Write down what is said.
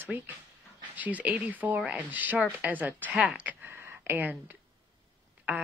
Week. She's 84 and sharp as a tack. And